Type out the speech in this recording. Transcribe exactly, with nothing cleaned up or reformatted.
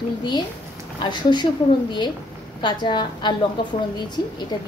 দিয়ে আর সর্ষে ফোড়ন দিয়ে কাঁচা আর লঙ্কা ফোড়ন দিয়েছি। এটা।